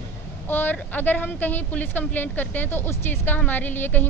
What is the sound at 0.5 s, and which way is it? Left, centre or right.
Speech, left.